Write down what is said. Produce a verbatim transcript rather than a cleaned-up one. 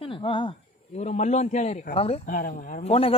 ಹಾಂ ಹಾಂ. ಇವರು ಮಲ್ಲು ಅಂತ ಹೇಳಿ. ಆರಾಮ್ ರೀ? ಆರಾಮ ಆರಾಮ. ಫೋನ್ಯಾಗ.